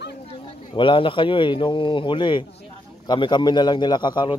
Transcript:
Wala na kayo eh, nung huli. Kami-kami na lang nila kakaroon.